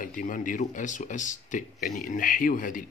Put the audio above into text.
ديما نديرو S و ST، يعني نحيو هذه.